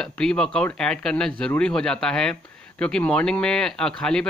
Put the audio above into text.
Pre workout add करना ज़रूरी हो जाता है, क्योंकि मॉर्निंग में खाली।